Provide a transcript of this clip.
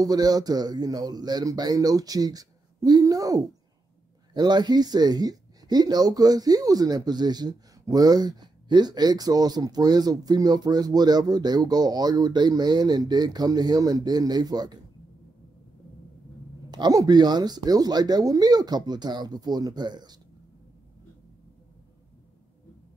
Over there to, you know, let him bang those cheeks. We know. And like he said, he know because he was in that position where his ex or some friends or female friends, whatever, they would go argue with their man and then come to him and then they fucking. I'm going to be honest, it was like that with me a couple of times before in the past.